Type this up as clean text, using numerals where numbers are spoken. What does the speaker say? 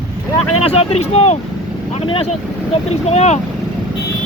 Kaya kaya na soft drinks mo! Akin na soft drinks mo kuya!